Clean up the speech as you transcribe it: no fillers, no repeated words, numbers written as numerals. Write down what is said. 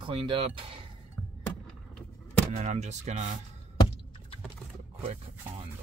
Cleaned up, and then I'm just gonna go quick on the